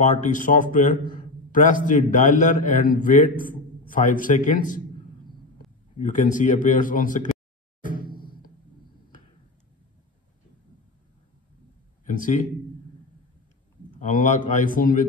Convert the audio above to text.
Party software. Press the dialer and wait 5 seconds. You can see appears on screen. You can see unlock iPhone with.